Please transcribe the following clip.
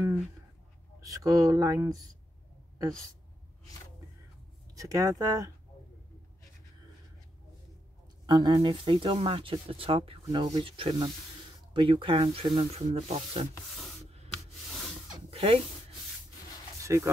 Score lines as together, and then if they don't match at the top, you can always trim them, but you can trim them from the bottom. Okay, so you've got